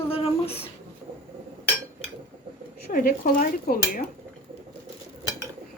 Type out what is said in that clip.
Şöyle kolaylık oluyor.